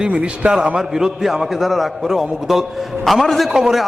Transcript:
Minister, আমার বিরুদ্ধে আমাকে যারা রাগ করে অমুক দল, আমার যে কবরে।